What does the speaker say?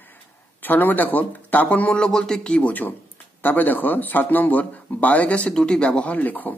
6 নম্বর দেখো, তাপন মূল্য বলতে কি বোঝো? তারপরে দেখো 7 নম্বর, বায়োগ্যাসের দুটি ব্যবহার লেখো।